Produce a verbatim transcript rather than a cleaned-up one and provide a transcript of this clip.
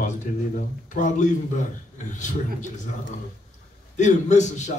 Positivity, though? Probably even better in scrimmages. Uh, he didn't miss a shot.